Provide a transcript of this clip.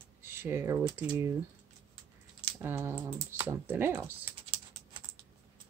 Share with you something else.